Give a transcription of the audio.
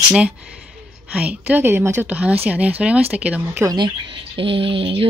ね。はい。というわけで、まあちょっと話がね、それましたけども、今日ね、